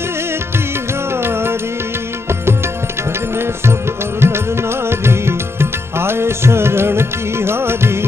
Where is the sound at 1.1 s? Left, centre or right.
Right.